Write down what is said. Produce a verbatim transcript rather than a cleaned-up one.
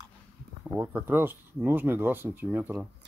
Вот как раз нужные два сантиметра.